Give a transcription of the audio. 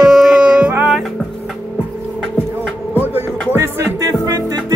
Yo, Gordo, you recording? This is different.